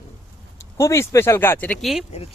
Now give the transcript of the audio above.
খুবই স্পেশাল গাছ। এটা কি?